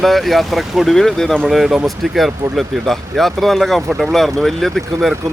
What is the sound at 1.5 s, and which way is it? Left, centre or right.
Speech, centre.